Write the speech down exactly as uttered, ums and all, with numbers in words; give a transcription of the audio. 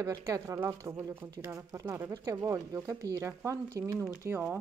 Perché tra l'altro voglio continuare a parlare? Perché voglio capire quanti minuti ho.